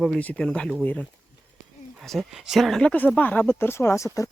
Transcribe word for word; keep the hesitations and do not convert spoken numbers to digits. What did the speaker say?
बबलीची त्यानं घालू वैरण. असं शरडाला कसं बारा बत्तर सोळा सत्तर.